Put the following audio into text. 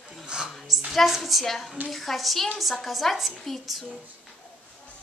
Здравствуйте, мы хотим заказать пиццу.